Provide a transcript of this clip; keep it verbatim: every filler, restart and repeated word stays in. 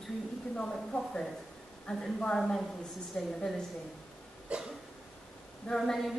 Between economic profit and environmental sustainability. There are many